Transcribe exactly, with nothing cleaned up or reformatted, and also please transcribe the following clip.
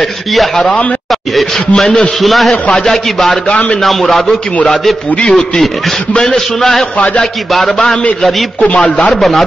ये हराम है। मैंने सुना है ख्वाजा की बारगाह में नामुरादों की मुरादें पूरी होती हैं। मैंने सुना है ख्वाजा की बारगाह में गरीब को मालदार बना।